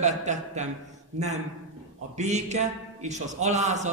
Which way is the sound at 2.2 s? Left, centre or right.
Centre.